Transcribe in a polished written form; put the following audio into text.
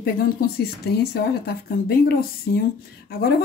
Pegando consistência, ó, já tá ficando bem grossinho. Agora eu vou